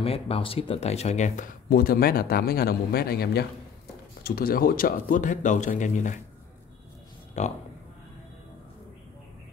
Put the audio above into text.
Mét bao ship tận tay cho anh em. Mua theo mét là 80.000 đồng một mét anh em nhé. Chúng tôi sẽ hỗ trợ tuốt hết đầu cho anh em như này. Đó.